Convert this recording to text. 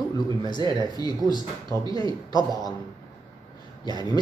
لؤلؤ المزارع فيه جزء طبيعي طبعا، يعني.